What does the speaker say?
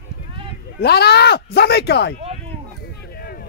Lara! Zamykaj!